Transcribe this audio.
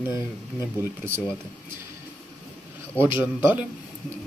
Не будуть працювати. Отже, надалі.